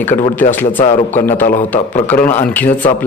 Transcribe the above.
निकटवर्ती असल्याचा आरोप करण्यात आला होता. प्रकरण आणखीनच.